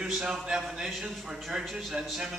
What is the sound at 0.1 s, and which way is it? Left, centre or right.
A man's voice, centre.